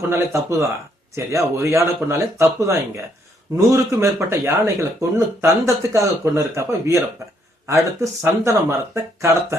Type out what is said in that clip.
கொன்னாலே தப்பு தான், சரியா? ஒரு யானை கொன்னாலே தப்பு தான். இங்க 100க்கும் மேற்பட்ட யானைகளை கொன்னு தந்தத்துக்காக கொண்டு இருக்கப்ப வீரப்ப. அடுத்து சந்தன மரத்தை கடத்த.